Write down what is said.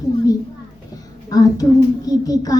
Atuh ki te.